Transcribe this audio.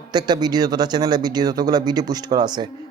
প্রত্যেকটা ভিডিও, যতটা চ্যানেলে ভিডিও, যতগুলো ভিডিও পোস্ট করা আছে।